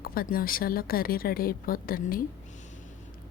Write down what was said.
ఒక 10 నిమిషాల్లో curry ready అయిపోద్దండి.